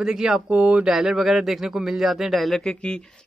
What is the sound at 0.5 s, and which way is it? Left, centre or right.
Speech, right.